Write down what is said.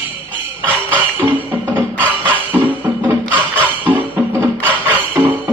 (no speech)